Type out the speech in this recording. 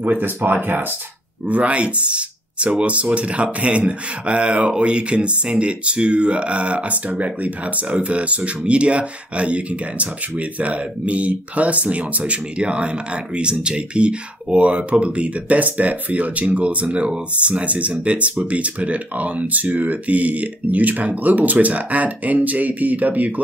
with this podcast. Right. So we'll sort it out then. Or you can send it to us directly, perhaps over social media. You can get in touch with me personally on social media. I'm at ReasonJP, or probably the best bet for your jingles and little snazzies and bits would be to put it onto the New Japan Global Twitter at NJPW.